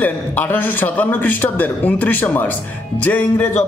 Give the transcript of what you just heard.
1857 খ্রিস্টাব্দের 29শে মার্চ যে ইংরেজ।